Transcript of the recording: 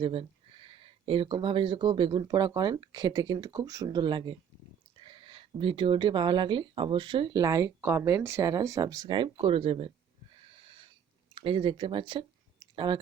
দেবেন। এরকমভাবে যদি কেউ বেগুন পোড়া করেন, খেতে কিন্তু খুব সুন্দর লাগে। ভিডিওটি ভালো লাগলে অবশ্যই like, comment, share আর সাবস্ক্রাইব করে দেবেন। এই যে দেখতে পাচ্ছেন আমার।